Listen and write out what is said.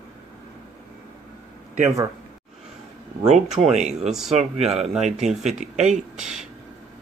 Denver. Roll 20. Let's see, we got a 1958.